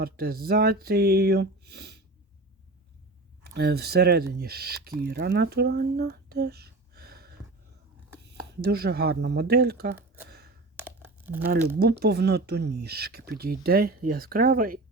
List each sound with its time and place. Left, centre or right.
0.0 s speech: right
3.4 s speech: right
10.8 s crumpling: centre
11.8 s speech: right